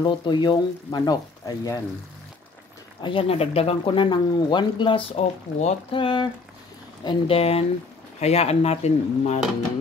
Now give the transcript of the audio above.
Luto yung manok. Ayan. Ayan, nadagdagan ko na ng 1 glass of water. And then, hayaan natin.